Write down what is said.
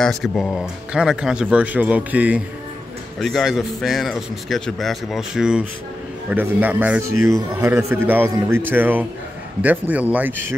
Basketball, kind of controversial, low key. Are you guys a fan of some Skechers basketball shoes, or does it not matter to you? $150 in the retail. Definitely a light shoe.